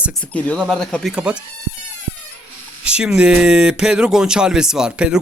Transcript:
Sık sık geliyorlar. Merda kapıyı kapat. Şimdi Pedro Gonçalves var. Pedro.